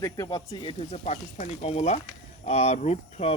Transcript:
দেখতে পাচ্ছি এটি হচ্ছে পাকিস্তানি কমলা, রুট।